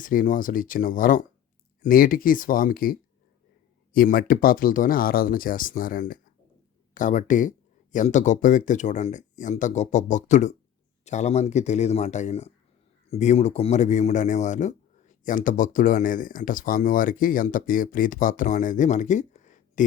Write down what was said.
శ్రీనివాసుడు ఇచ్చిన వరం. నేటికి స్వామికి ఈ మట్టి పాత్రలతోనే ఆరాధన చేస్తున్నారండి. కాబట్టి ఎంత గొప్ప వ్యక్తి చూడండి, ఎంత గొప్ప భక్తుడు. చాలామందికి తెలియదు మాట ఆయన భీముడు, కుమ్మరి భీముడు అనేవాళ్ళు ఎంత భక్తుడు అనేది, అంటే స్వామివారికి ఎంత ప్రీతిపాత్రం అనేది మనకి.